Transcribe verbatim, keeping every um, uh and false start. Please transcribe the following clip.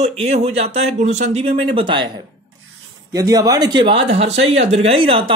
ए हो जाता है, गुण संधि में मैंने बताया है। यदि अवर्ण के बाद हर्षई या दीर्घई रहता।